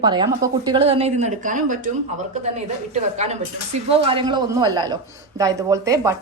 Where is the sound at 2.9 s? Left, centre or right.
Right.